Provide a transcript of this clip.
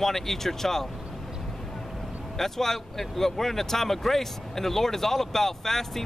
Want to eat your child. That's why we're in a time of grace, and the Lord is all about fasting.